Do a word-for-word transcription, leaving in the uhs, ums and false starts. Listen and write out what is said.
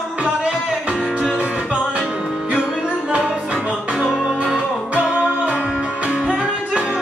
Somebody just to find you really love someone. Oh, oh, and I do.